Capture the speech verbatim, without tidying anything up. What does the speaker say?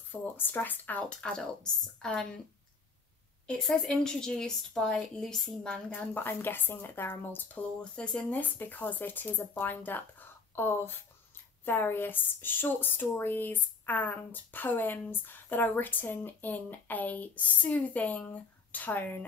For Stressed Out Adults. Um, it says introduced by Lucy Mangan, but I'm guessing that there are multiple authors in this because it is a bind up of various short stories and poems that are written in a soothing tone.